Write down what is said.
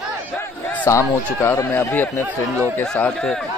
शाम हो चुका है और मैं अभी अपने फ्रेंड लोगों के साथ।